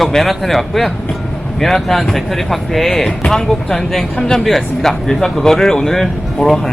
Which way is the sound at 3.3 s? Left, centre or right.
Centre.